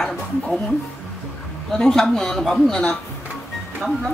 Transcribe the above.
Nó cũng khủng lắm. Nó thú sống nó bỏng rồi nè. Nóng lắm.